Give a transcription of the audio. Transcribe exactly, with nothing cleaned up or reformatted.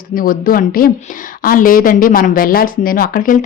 వద్దు అంటే, లేదండి మనం వెళ్ళాల్సిందేను, అక్కడికి వెళ్తే.